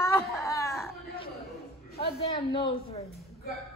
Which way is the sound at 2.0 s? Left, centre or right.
Centre.